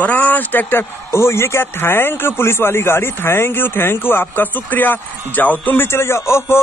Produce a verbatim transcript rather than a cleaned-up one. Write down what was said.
Swaraj tractor. ओह ये क्या, thank you police वाली गाड़ी, thank you thank you, आपका शुक्रिया। जाओ तुम भी चले जाओ। ओहो।